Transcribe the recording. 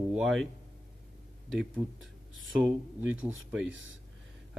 Why they put so little space.